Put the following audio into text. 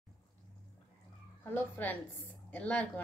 Hello friends, எல்லாருக்கும்.